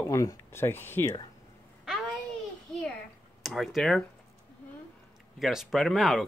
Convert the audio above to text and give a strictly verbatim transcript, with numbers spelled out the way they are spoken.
One, say here. I'm right here. Right there? Mm-hmm. You gotta spread them out.